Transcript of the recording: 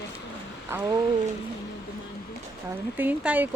Oh. Tingin tayo.